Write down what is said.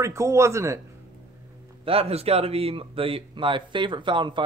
Pretty cool, wasn't it? That has got to be my favorite fountain.